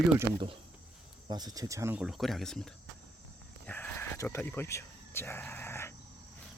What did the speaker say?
월요일 정도 와서 채취하는 걸로 그래 하겠습니다. 야, 좋다. 이 보십시오. 자.